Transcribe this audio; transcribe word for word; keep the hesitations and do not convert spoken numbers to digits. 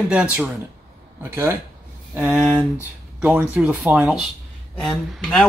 Condenser in it, okay? And going through the finals. And now